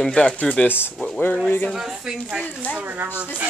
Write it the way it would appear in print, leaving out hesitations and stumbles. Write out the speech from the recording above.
Back through this. Where are we again? Those things I can still remember.